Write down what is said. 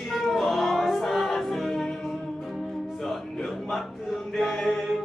Chim bỏ xa rừng, giọt nước mắt thương đêm.